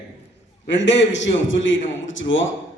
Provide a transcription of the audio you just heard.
ரெண்டே விஷயம் சொல்லி நம்ம முடிச்சிருவோம்.